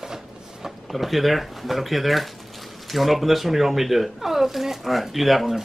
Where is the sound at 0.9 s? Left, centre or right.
Centre.